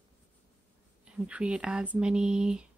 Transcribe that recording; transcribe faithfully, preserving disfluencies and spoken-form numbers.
And create as many